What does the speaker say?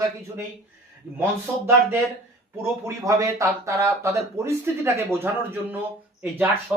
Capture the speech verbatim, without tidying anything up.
কিছু নেই। মনসবদারদের পুরোপুরিভাবে তারা তাদের পরিস্থিতিটাকে বোঝানোর জন্য এই জাট।